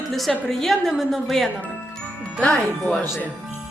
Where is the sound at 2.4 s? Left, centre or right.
Left.